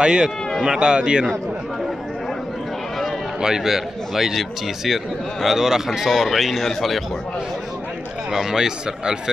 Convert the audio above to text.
ياك المعطى ديالنا. الله يبارك، الله يجيب التيسير. هادو راه 45,000 الاخوان، اللهم يسر.